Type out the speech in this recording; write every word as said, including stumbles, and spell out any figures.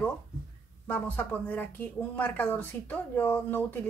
Vamos a poner aquí un marcadorcito. Yo no utilizo